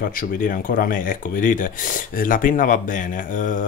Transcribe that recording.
Faccio vedere ancora me, ecco, vedete, la penna va bene.